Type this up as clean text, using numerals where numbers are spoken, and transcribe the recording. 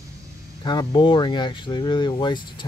Kind of boring, actually, really a waste of time.